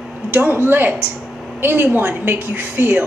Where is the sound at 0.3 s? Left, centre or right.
Right.